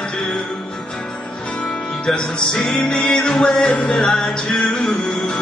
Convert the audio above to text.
Do. He doesn't see me the way that I do.